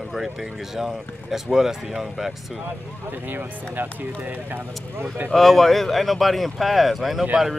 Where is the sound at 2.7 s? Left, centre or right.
Right.